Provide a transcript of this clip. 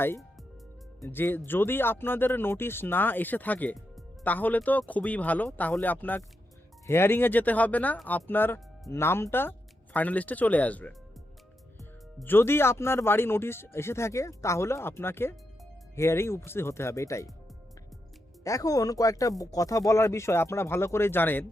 যে যদি আপনাদের নোটিশ না এসে থাকে তাহলে তো খুবই ভালো, তাহলে আপনার হেয়ারিংয়ে যেতে হবে না, আপনার নামটা ফাইনালিস্টে চলে আসবে। যদি আপনার বাড়ি নোটিশ এসে থাকে তাহলে আপনাকে হেয়ারিং উপস্থিত হতে হবে, এটাই। এখন কয়েকটা কথা বলার বিষয় আপনারা ভালো করে জানেন।